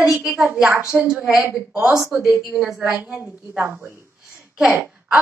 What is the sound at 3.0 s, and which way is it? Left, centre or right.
A woman's voice, right.